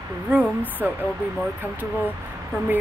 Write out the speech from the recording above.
room, so it'll be more comfortable for me.